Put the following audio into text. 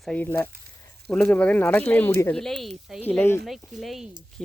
சைடில் உள்ளுக்கு பார்த்தீங்கன்னா நடக்கவே முடியாது. கிளை. கிளை. கிளை.